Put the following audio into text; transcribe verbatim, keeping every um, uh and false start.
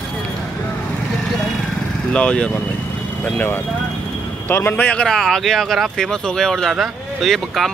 लो जी अरमान भाई, धन्यवाद। तो अरमान भाई अगर आगे अगर आप फेमस हो गए और ज़्यादा तो ये काम।